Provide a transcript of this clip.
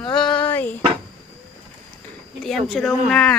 เอ้ย เตรียมจะลงนา